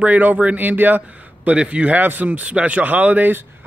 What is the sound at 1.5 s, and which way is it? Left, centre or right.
Speech, right.